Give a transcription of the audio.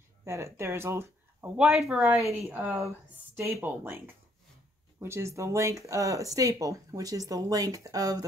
That there is a wide variety of staple length, which is the length of staple, which is the length of the